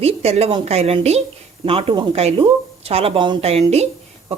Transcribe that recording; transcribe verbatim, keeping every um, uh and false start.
ఇవి తెల్ల వంకాయలండి, నాటు వంకాయలు, చాలా బాగుంటాయండి.